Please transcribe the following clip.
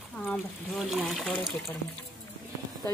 हाँ, बस धो लिया, थोड़े से पड़े। तो।